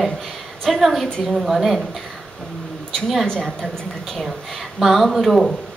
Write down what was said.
설명해 드리는 거는 중요하지 않다고 생각해요. 마음으로.